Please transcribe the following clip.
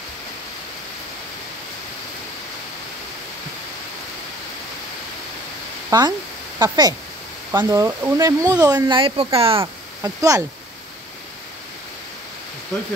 Pan, café. Cuando uno es mudo en la época actual. Estoy.